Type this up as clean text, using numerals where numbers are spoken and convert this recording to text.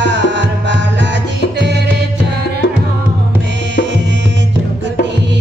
बालाजी तेरे चरणों में झुकती।